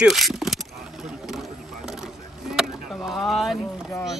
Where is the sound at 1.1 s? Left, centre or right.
Centre.